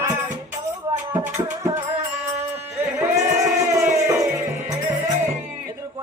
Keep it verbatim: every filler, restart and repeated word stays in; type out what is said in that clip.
ఎదుర్కో.